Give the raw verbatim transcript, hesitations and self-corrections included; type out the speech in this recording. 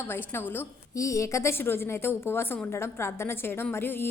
వైష్ణవులు ఈ ఏకాదశి రోజునైతే ఉపవాసం ఉండడం, ప్రార్థన చేయడం మరియు ఈ.